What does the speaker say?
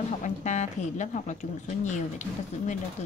Học anh ta thì lớp học là chủ ngữ số nhiều để chúng ta giữ nguyên động từ.